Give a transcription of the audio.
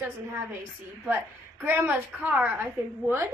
Doesn't have AC, but Grandma's car, I think, would.